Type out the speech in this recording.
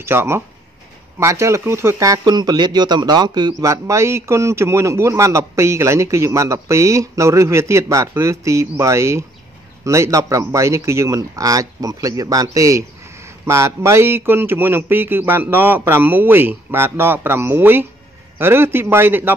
ចកមកបាទអញ្ចឹងលោកគ្រូធ្វើការគុណពលាតយកតែម្ដងគឺបាទ3គុណជាមួយនឹង4បាន12កន្លែងនេះគឺយើងបាន12នៅរឹសវាទៀតបាទរឹសទី3នៃ18នេះគឺយើងមិនអាចបំភ្លេចវាបានទេបាទ3គុណជាមួយនឹង2គឺបានដក6បាទដក6ឬទី3នៃ